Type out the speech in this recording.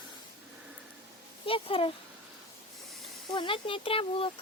Як хорошо. О, навіть не треба було.